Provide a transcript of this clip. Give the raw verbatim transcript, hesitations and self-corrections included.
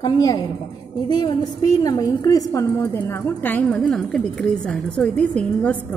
கம்மியாக இருக்கும். இதே வந்து ஸ்பீட் நம்ம இன்க்ரீஸ் பண்ணும்போது என்ன ஆகும்? டைம் வந்து நமக்கு டிக்ரீஸ் ஆகிடும். So it is inverse.